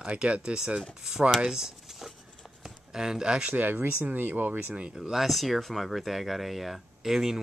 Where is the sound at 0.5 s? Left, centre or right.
Centre.